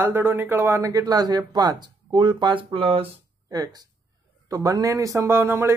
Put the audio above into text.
દડો નીકળવાના કેટલા છે? 5. કુલ 5 પ્લસ એક્સ. તો બંનેની સંભાવના મળી.